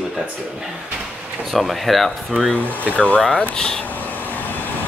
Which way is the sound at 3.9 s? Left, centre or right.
Left.